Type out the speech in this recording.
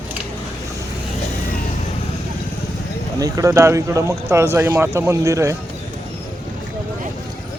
आणि इकडं डावीकडं मग तळजाई माता मंदिर आहे.